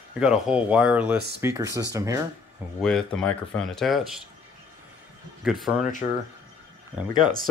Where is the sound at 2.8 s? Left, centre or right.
Centre.